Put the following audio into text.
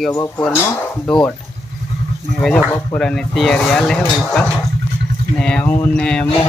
ગયો બપોરનો 1:30. હવે જો બપોરાની તૈયારી હાલે છે ને હું ને મોહન.